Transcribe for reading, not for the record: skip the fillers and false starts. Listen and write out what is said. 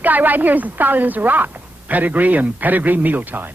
Guy right here is as solid as a rock. Pedigree and Pedigree Mealtime.